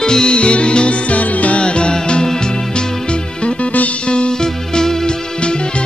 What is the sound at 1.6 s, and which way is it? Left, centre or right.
Music, left.